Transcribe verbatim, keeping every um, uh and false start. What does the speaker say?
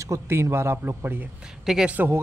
इसको तीन बार आप लोग पढ़िए, ठीक है। इससे होगा।